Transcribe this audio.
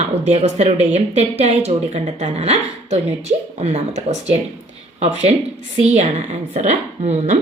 ഉദ്യോഗസ്ഥരുടെയും തെറ്റായ ജോഡി കണ്ടെത്താനാണ് 91-ാമത്തെ question. Option C ആണ് ആൻസർ, 3ഉം.